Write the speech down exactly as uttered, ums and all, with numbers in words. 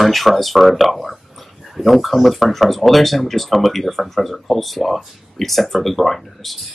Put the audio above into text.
French fries for a dollar. They don't come with French fries. All their sandwiches come with either French fries or coleslaw, except for the grinders.